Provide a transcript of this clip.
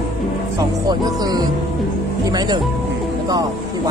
สองคนก็คือ พี่ไม้หนึ่งแล้วก็พี่